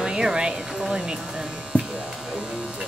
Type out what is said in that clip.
You're right. It totally makes sense.